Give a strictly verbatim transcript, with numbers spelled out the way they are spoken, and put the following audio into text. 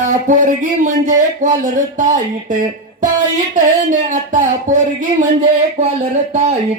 पोरगी म्हणजे collar tight tight न आता पोरगी म्हणजे कॉलर टाईट.